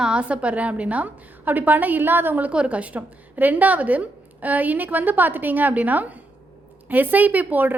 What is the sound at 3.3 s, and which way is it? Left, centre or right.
A woman's voice, right.